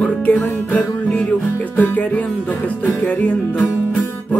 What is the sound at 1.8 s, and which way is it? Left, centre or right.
Music, left.